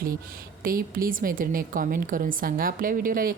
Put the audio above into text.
तेही प्लीज मैत्रिणी कॉमेंट करून सांगा. आपल्या व्हिडिओला एक.